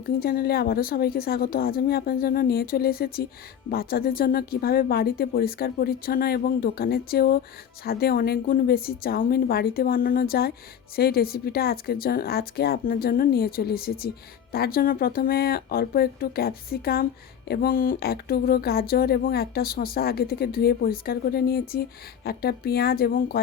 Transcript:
Cooking চ্যানেলে আবারও সবাইকে স্বাগত। আজ আমি আপনাদের জন্য নিয়ে চলে এসেছি বাচ্চাদের জন্য কিভাবে বাড়িতে পরিষ্কার পরিচ্ছন্ন এবং দোকানের চেয়েও স্বাদে অনেক গুণ বেশি চাউমিন বাড়িতে বানানো যায়, সেই রেসিপিটা আজকে আপনার জন্য নিয়ে চলে এসেছি। তার জন্য প্রথমে অল্প একটু ক্যাপসিকাম এবং এক টুকরো গাজর এবং একটা শসা আগে থেকে ধুয়ে পরিষ্কার করে নিয়েছি, একটা পেঁয়াজ এবং